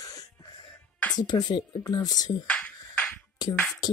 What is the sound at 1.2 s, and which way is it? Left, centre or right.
Speech, left.